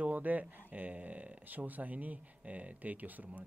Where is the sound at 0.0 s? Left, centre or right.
Right.